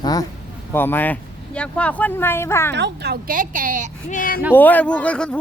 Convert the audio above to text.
ฮะพ่อไหม อยากพอคนใหม่บ้าง เก่าเก่าแก่แก่ แม่น โอ้ยผู้คนคน